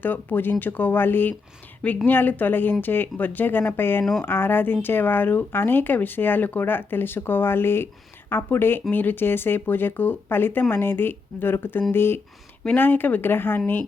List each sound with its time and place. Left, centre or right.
0.0 s speech: left